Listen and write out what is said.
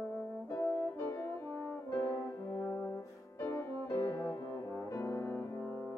(no speech)